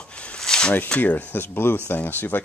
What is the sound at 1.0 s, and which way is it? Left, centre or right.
Speech, left.